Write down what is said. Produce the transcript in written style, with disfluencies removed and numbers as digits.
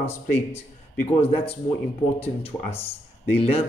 plate because that's more important to us. They learn.